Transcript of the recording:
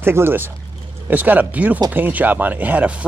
Take a look at this. It's got a beautiful paint job on it. It had a